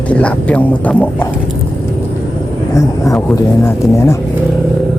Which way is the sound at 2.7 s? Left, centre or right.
Centre.